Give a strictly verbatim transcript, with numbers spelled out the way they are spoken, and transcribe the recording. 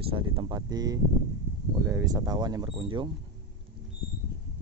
Bisa ditempati oleh wisatawan yang berkunjung.